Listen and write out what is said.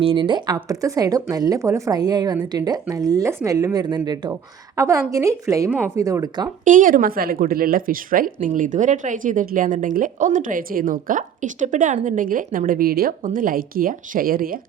മീനിന്റെ അപ്പുറത്തെ സൈഡും നല്ലപോലെ ഫ്രൈ ആയി വന്നിട്ടുണ്ട്. നല്ല സ്മെല്ലും വരുന്നുണ്ട് കേട്ടോ. അപ്പോൾ നമുക്കിനി ഫ്ലെയിം ഓഫ് ചെയ്ത് കൊടുക്കാം. ഈ ഒരു മസാലക്കൂട്ടിലുള്ള ഫിഷ് ഫ്രൈ നിങ്ങൾ ഇതുവരെ ട്രൈ ചെയ്തിട്ടില്ല എന്നുണ്ടെങ്കിൽ ഒന്ന് ട്രൈ ചെയ്ത് നോക്കുക. ഇഷ്ടപ്പെടുകയാണെന്നുണ്ടെങ്കിൽ നമ്മുടെ വീഡിയോ ഒന്ന് ലൈക്ക് ചെയ്യുക, ഷെയർ ചെയ്യുക.